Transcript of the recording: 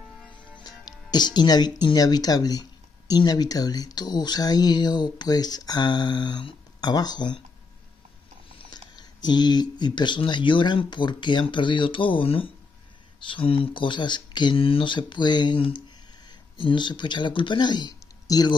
Es inhabitable, inhabitable. Todo se ha ido pues abajo. Y personas lloran porque han perdido todo, ¿no? Son cosas que no se puede echar la culpa a nadie. Y el